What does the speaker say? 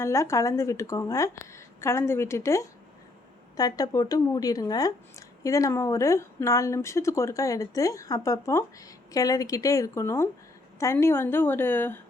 நல்லா கலந்து விட்டுக்கோங்க. கலந்து விட்டுட்டு தட்டை போட்டு மூடிடுங்க. இதை நம்ம ஒரு 4 நிமிஷத்துக்கு ஒருக்கா எடுத்து அப்பப்போ கிளறிக்கிட்டே இருக்கணும். தண்ணி வந்து ஒரு